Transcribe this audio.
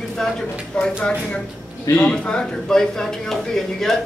Factor by factoring a B. Common factor, by factoring out B, and you get?